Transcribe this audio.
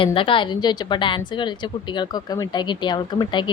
എന്താ കാര്യം ചോദിച്ചപ്പോൾ ഡാൻസ് കളിച്ച കുട്ടികൾക്കൊക്കെ മിഠായി കിട്ടി, അവൾക്ക് മിഠായി.